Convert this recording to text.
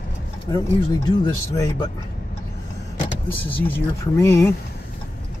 I don't usually do this way, but this is easier for me.